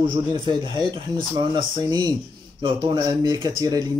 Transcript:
وجودنا في هذه الحياة. ونحن نسمع أن الصينيين يعطون أهمية كثيرة.